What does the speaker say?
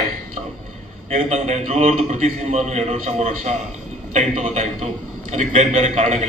ಏನಂತಂದ್ರೆ, ಧ್ರುವ ಅವ್ರದ್ದು ಪ್ರತಿ ಸಿನಿಮಾನು 2 ವರ್ಷ 3 ವರ್ಷ ಟೈಮ್ ತಗೋತಾ ಇತ್ತು. ಅದಕ್ಕೆ ಬೇರೆ ಬೇರೆ ಕಾರಣಗಳು.